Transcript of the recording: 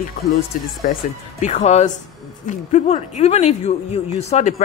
Close to this person, because people, even if you saw the